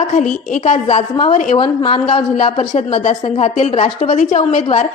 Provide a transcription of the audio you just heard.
खाली एका जाजमावर येऊन माणगाव जिल्हा परिषद मतदारसंघातील राष्ट्रवादीच्या उमेदवार.